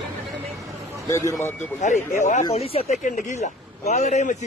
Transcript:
මේ තියෙන මහත්තයෝ පොලිසිය. හරි, ඒ ඔයා පොලිසියත් එක්ක එන්න ගිහිල්ලා. ඔයාලට එහෙම.